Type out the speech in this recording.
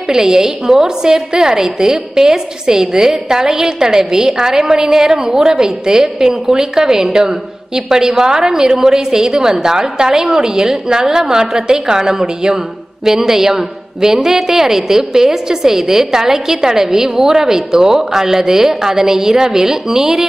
கறிவேப்பிலையை மோர் சேர்த்து அரைத்து பேஸ்ட் செய்து தலையில் தடவி அரை மணி நேரம் ஊற வைத்து பின் குளிக்க வேண்டும். இப்படி வாரம் இருமுறை செய்து வந்தால் தலைமுடியில் நல்ல மாற்றத்தை காண முடியும். வெந்தயம். வெந்தயத்தை அரைத்து பேஸ்ட் செய்து தலைக்கு தடவி ஊற வைத்தோ அல்லது அதனை இரவில் நீரில்